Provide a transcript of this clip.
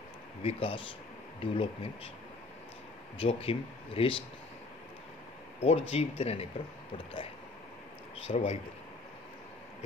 विकास, development, जोखिम, risk और जीवित रहने पर पड़ता है, सर्वाइवल।